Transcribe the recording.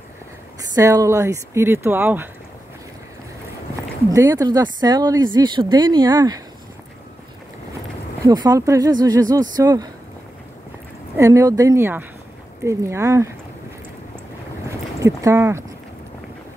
Célula espiritual. Dentro da célula existe o DNA. Eu falo para Jesus: Jesus, o Senhor é meu DNA. DNA que está